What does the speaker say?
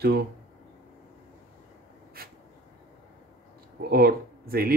to, or they